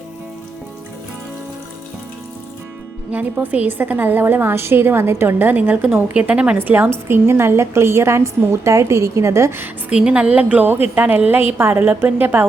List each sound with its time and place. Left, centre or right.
3.1 s a woman's voice: right
6.6 s a woman's voice: right
9.9 s a woman's voice: centre; by 12.5 s right